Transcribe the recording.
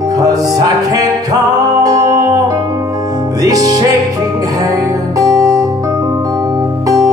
'Cause I can't calm these shaking hands.